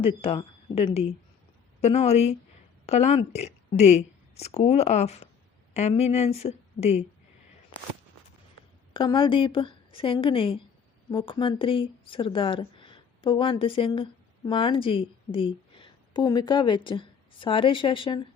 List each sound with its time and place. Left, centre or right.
0.2 s a woman's voice: left
8.9 s a woman's voice: centre